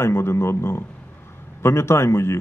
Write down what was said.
Один одного. Пам'ятаймо їх.